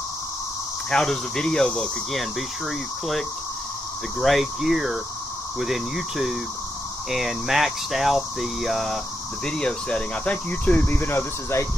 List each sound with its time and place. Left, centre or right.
0.8 s speech: centre; by 11.6 s left